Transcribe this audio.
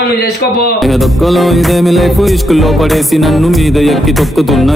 నువ్వు చేసుకోపో. దొక్కలో ఇదేమి లైఫ్, ఇష్కుల్లో పడేసి నన్ను మీద ఎక్కి తొక్కుతున్న.